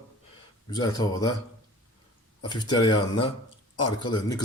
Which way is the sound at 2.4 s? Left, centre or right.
Centre.